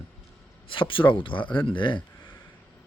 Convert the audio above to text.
삽수라고도 하는데.